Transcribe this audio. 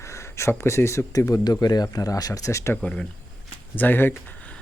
সব কিছুই চুক্তিবদ্ধ করে আপনারা আসার চেষ্টা করবেন। যাই হোক।